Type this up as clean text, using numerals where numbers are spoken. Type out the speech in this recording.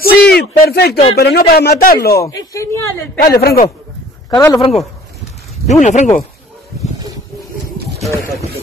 Sí, perfecto, pero no para matarlo. Es genial el perro. Dale, Franco. Cargalo, Franco. De una, Franco.